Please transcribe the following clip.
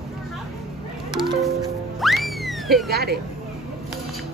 Got it.